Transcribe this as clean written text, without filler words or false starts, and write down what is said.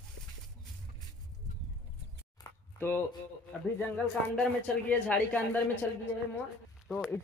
तो अभी जंगल का अंदर में चल गया, झाड़ी का अंदर में चल गया है मोर। तो।